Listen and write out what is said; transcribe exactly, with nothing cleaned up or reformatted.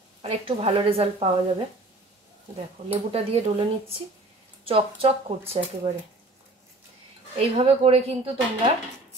আর একটু ভালো রেজাল্ট পাওয়া যাবে। দেখো লেবুটা দিয়ে ডলে নিচ্ছি, চকচক করছে একেবারে। এইভাবে করে কিন্তু তোমরা।